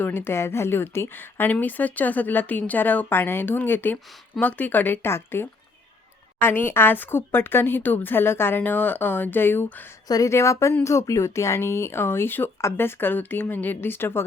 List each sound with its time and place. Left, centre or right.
0.0 s speech: left
10.2 s speech: left